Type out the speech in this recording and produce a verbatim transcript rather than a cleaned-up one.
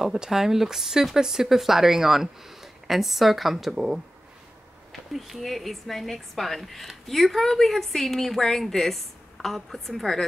All the time. It looks super, super flattering on and so comfortable. Here is my next one. You probably have seen me wearing this. I'll put some photos.